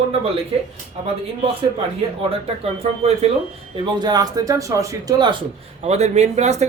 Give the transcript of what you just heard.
Phone number লিখে আমাদের ইনবক্সে পাঠিয়ে অর্ডারটা কনফার্ম করে ফেলুন এবং যারা আসতে চান সরাসরি চলে আসুন আমাদের মেন ব্রাঞ্চ থেকে।